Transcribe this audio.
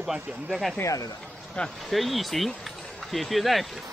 关系。我们再看剩下来的，看这异形、铁血战士。